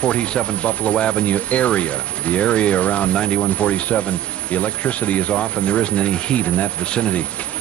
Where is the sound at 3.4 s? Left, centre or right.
Left.